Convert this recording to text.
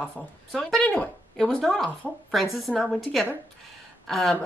Awful. So, but anyway, it was not awful. Francis and I went together.